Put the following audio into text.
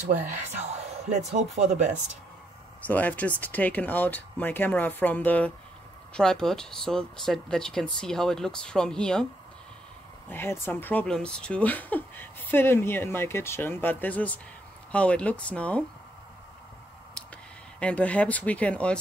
Well. So let's hope for the best. So I've just taken out my camera from the tripod so that you can see how it looks from here. I had some problems to film here in my kitchen, but this is how it looks now. And perhaps we can also